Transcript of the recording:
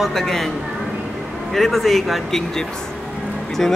Gang. Ganito si Ikan, King Jips. Sino?